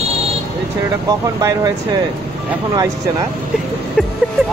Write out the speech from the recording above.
এই ছেলেটা কখন বাইর হয়েছে এখনো আসছে না।